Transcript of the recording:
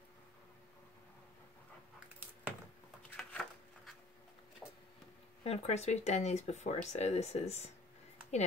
And of course we've done these before, so this is, you know,